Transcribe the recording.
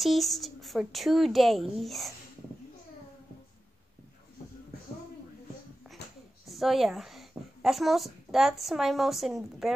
Deceased for 2 days. So yeah, that's my most embarrassing.